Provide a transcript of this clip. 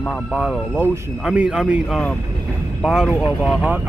My bottle of lotion. I mean, bottle of